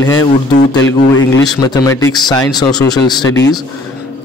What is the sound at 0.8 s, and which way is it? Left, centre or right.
Speech, left.